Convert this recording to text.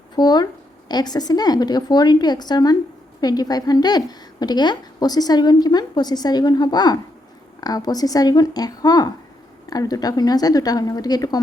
4x আছিলে, গতিকে 4 into এক্সৰ মান 2500। গতিকে 25 চাৰি গুণ কিমান? 25 চাৰি গুণ হ'ব 25 চাৰি গুণ 100 আৰু দুটা শূন্য আছে, দুটা শূন্য। গতিকে এইটো।